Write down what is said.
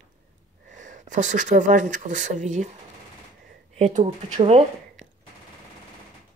Това също е важничко да се види. Ето го, пичове.